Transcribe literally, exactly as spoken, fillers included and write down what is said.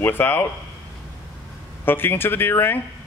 Without hooking to the D-ring.